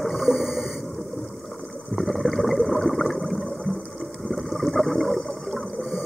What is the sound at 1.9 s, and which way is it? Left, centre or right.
Boat, centre.